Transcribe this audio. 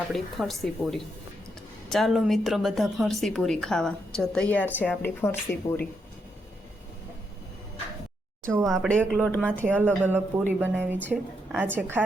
આપણી ફરસી પૂરી. ચાલો મિત્રો, બધા ફરસી પૂરી ખાવા. જો, તૈયાર છે આપણી ફરસી પૂરી. જો, આપણે એક લોટમાંથી અલગ અલગ પૂરી બનાવી છે. આ છે.